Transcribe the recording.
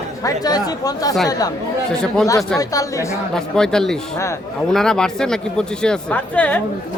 60 চাইছি, 50 চাইলাম। শেষে 50 চাই। 45। লাস্ট 45। হ্যাঁ। আর ওনারা বাড়ছে নাকি 25-এ আছে? বাড়ছে।